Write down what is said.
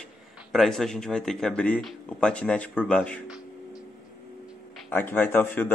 Para isso a gente vai ter que abrir o patinete por baixo. Aqui vai estar o fio.